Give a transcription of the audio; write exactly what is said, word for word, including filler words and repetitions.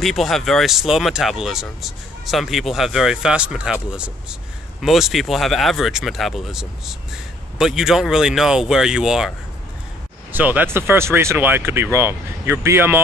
People have very slow metabolisms. Some people have very fast metabolisms. Most people have average metabolisms. But you don't really know where you are. So that's the first reason why it could be wrong. Your B M